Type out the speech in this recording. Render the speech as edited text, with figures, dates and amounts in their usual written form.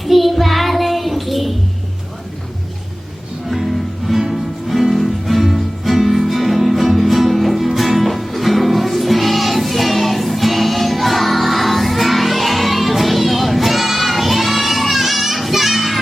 Maleńki.